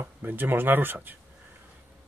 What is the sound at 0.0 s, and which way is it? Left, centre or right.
Speech, right.